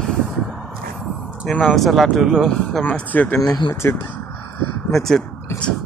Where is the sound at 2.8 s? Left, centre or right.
Left.